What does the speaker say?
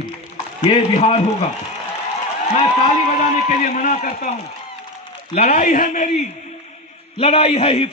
ये बिहार होगा। मैं ताली बजाने के लिए मना करता हूं। लड़ाई है मेरी, लड़ाई है ही।